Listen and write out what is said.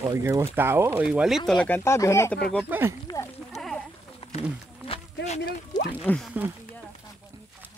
Oye, Gustavo, igualito la cantaba, viejo, no te preocupes. Mira.